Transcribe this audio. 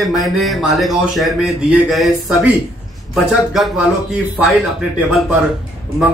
मैंने मालेगांव शहर में दिए गए सभी बचत गट वालों की फाइल अपने टेबल पर।